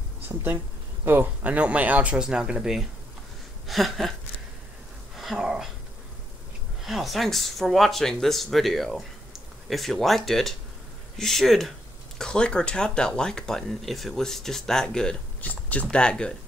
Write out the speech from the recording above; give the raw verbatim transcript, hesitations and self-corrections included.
Something. Oh, I know what my outro is now gonna be. Oh. Oh, thanks for watching this video. If you liked it, you should click or tap that like button if it was just that good. Just, just that good.